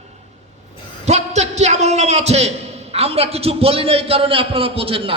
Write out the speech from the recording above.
প্রত্যেকটি আমলনামা আছে। আমরা কিছু বলি না এই কারণে আপনারা বোঝেন না।